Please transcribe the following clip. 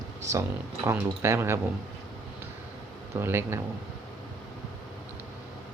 ส่องกล้องดูแป๊บนะครับผม ตัวเล็กนะผม